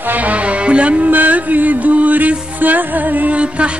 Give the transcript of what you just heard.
ولما بيدور السهر تحت.